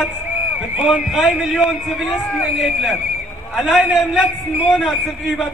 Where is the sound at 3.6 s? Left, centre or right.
Centre.